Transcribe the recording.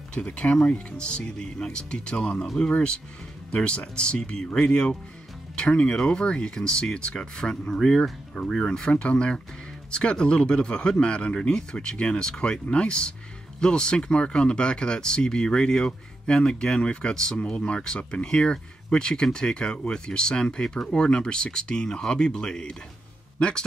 To the camera, you can see the nice detail on the louvers. There's that CB radio. Turning it over, you can see it's got front and rear, or rear and front on there. It's got a little bit of a hood mat underneath, which again is quite nice. Little sink mark on the back of that CB radio, and again we've got some mold marks up in here, which you can take out with your sandpaper or number 16 hobby blade. Next